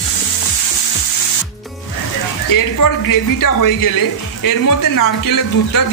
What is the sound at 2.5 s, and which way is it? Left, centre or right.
Speech, left.